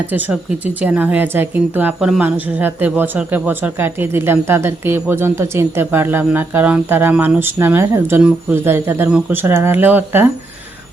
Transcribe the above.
সব কিছু চেনা হয়ে যায়, কিন্তু আপন মানুষের সাথে বছরকে বছর কাটিয়ে দিলাম, তাদেরকে এ পর্যন্ত চিনতে পারলাম না, কারণ তারা মানুষ নামের একজন মুখোশধারী। তাদের মুখোশের আড়ালেও একটা